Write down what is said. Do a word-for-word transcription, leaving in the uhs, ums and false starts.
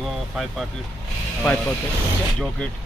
Five pocket. Five pocket. Jacket.